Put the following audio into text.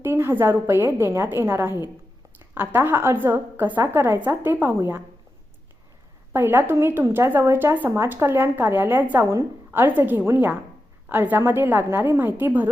3000 रुपये देण्यात येणार आहेत. आता हा अर्ज कसा करायचा ते पाहूया. पहिला तुम्ही तुमच्या जवळच्या समाज कल्याण कार्यालयात जाऊन अर्ज घेऊन या. अर्जामध्ये लागणारी माहिती भरून.